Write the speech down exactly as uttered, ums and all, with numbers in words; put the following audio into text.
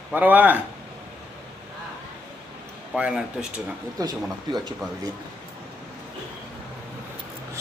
வரவா? பாயெல்லாம் எடுத்து வச்சுட்டு இருக்கேன். எடுத்து வச்சுக்க மாட்டேன், தூக்கி வச்சுப்பேன் வெளியே.